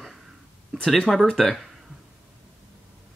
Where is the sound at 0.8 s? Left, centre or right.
Centre.